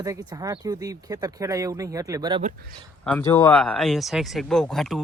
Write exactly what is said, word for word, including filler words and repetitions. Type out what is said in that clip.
બધા કે હાઠિયું તી ખેતર ખેડાય એવું નહીં એટલે બરાબર. આમ જો આ અહીંયા શેક શેક બહુ ઘાટું.